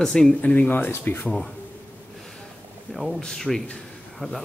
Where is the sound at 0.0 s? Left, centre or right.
Centre.